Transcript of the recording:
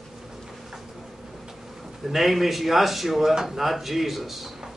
The name is Yahshua, not Jesus.